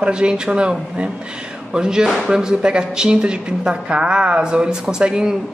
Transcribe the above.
Pra gente ou não, né? Hoje em dia, por exemplo, você pega tinta de pintar casa, ou eles conseguem.